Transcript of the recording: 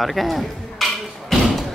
Okay.